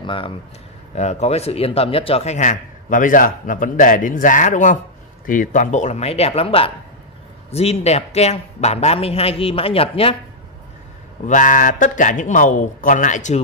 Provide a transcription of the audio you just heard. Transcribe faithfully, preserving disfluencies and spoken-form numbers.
Mà uh, có cái sự yên tâm nhất cho khách hàng. Và bây giờ là vấn đề đến giá đúng không? Thì toàn bộ là máy đẹp lắm bạn, zin đẹp keng, bản ba mươi hai gi ga mã Nhật nhé. Và tất cả những màu còn lại trừ.